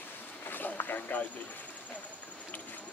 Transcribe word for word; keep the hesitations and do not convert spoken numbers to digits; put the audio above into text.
កាយកាយពេក។